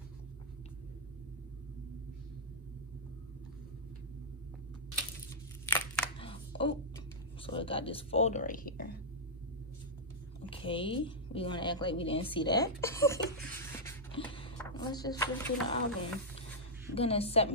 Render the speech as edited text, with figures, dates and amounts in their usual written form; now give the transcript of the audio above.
Oh, so I got this folder right here. Okay, we're gonna act like we didn't see that. Let's just flip through the album. I'm gonna set